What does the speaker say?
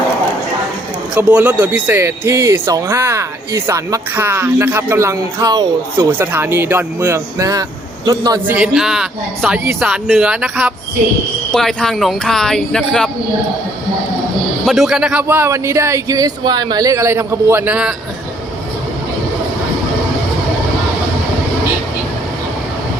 ขบวนรถด่วนพิเศษที่ 25 อีสานมัคคานะครับกำลังเข้าสู่สถานีดอนเมืองนะฮะรถนอน CNR สายอีสานเหนือนะครับ ปลายทางหนองคายนะครับ มาดูกันนะครับว่าวันนี้ได้ QSY หมายเลขอะไรทำขบวนนะฮะ